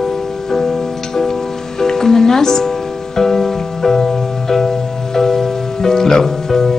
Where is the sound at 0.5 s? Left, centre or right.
Centre.